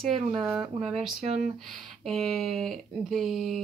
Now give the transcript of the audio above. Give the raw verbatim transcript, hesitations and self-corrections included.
Una, una versión eh, de.